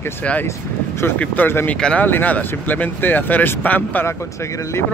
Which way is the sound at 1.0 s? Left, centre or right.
Left.